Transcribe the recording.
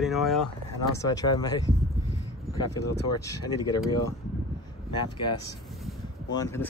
Oil, and also I tried my crappy little torch. I need to get a real MAPP gas one for this.